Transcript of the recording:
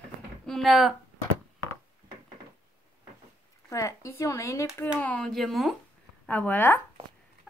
On a... Voilà, ici on a une épée en diamant. Ah voilà.